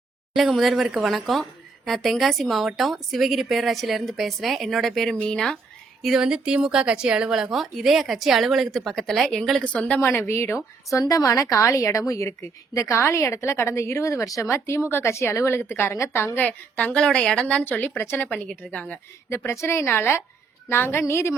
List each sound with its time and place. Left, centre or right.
0.3 s a woman's voice: centre
6.0 s a woman's voice: centre
9.6 s a woman's voice: centre
10.0 s a woman's voice: left
11.0 s a woman's voice: left
16.4 s a woman's voice: centre
17.4 s a woman's voice: left
17.9 s a woman's voice: left
18.3 s a woman's voice: centre
19.5 s a woman's voice: left